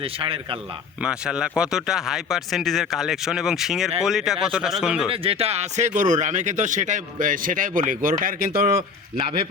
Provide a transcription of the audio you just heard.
ষাঁড়ের কাল্লা। মাশাল্লাহ, কতটা high পার্সেন্টেজের collection এবং শিংয়ের কলিটা কতটা সুন্দর। যেটা আছে গরুর, আমি কিন্তু সেটাই বলি, গরুটার কিন্তু নাভি।